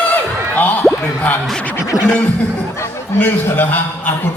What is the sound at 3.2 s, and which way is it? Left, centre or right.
Speech, left.